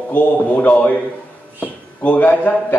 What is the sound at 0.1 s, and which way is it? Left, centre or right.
Speech, left.